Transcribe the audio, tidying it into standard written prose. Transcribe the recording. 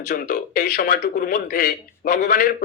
পর্যন্ত এই সময়টুকুর মধ্যে ভগবানের।